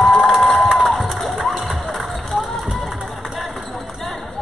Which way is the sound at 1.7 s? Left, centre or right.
Centre.